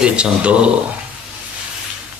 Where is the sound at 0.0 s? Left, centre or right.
Right.